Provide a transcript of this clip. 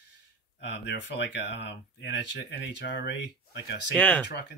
They were for like a NHRA, like a safety truck.